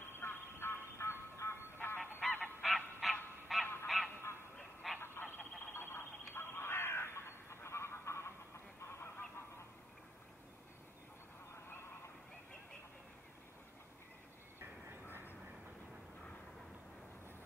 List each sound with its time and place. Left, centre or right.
0.2 s music: left
2.1 s goose: left
2.6 s honk: centre
3.5 s goose: centre
3.8 s honk: centre
5.0 s a sound: left
5.7 s crow: left
8.8 s goose: left